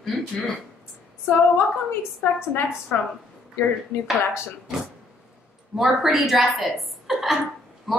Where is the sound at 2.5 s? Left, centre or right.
Left.